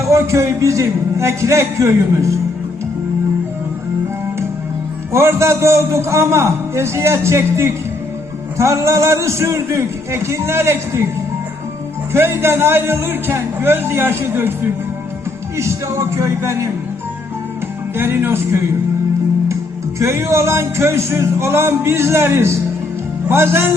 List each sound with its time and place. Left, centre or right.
0.0 s a man's voice: right
5.1 s a man's voice: right
12.1 s a man's voice: right
15.5 s a man's voice: right
17.9 s a man's voice: right
20.0 s a man's voice: right